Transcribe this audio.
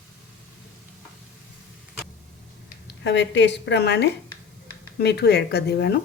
હવે ટેસ્ટ પ્રમાણે મીઠું એડ કરી દેવાનું.